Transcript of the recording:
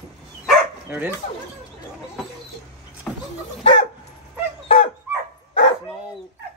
There it is. Small.